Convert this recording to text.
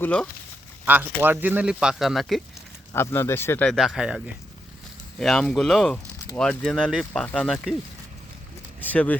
গুলো অরিজিনালি পাকা নাকি আপনাদের সেটাই দেখায় আগে। এই আমগুলো অরিজিনালি পাকা নাকি সে।